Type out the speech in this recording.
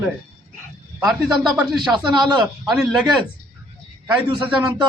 Bharatiya Janata party शासन आलं आणि लगेच काही दिवसाच्या नंतर.